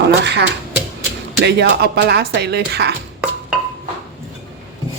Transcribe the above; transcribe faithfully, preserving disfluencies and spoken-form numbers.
เอาละค่ะ เดี๋ยวเอาปลาร้าใส่เลยค่ะ